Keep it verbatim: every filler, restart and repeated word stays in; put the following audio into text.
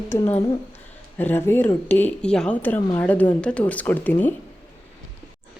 ಇವತ್ತು ನಾನು ರವೆ ರೊಟ್ಟಿ ಯಾವ ಥರ ಮಾಡೋದು ಅಂತ ತೋರಿಸ್ಕೊಡ್ತೀನಿ.